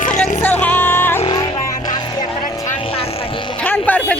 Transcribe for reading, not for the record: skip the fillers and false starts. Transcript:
सगळं दिसेल. हाय. छान पार पडली. छान पार पडली.